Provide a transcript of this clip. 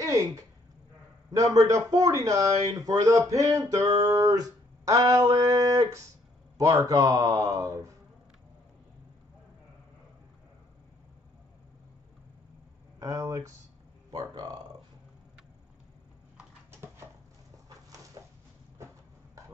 Ink, number to 49 for the Panthers, Alex Barkov. Alex Barkov.